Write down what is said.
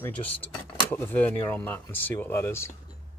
Let me just put the vernier on that and see what that is.